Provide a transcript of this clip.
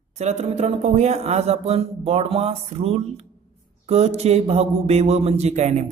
चला तर मित्रांनो, पाहूया आज आपण बॉडमास रूल क चे भागू बेव म्हणजे काय नेमकं.